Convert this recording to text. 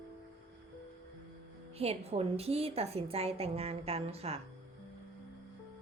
เหตุผลที่ตัดสินใจแต่งงานกันค่ะ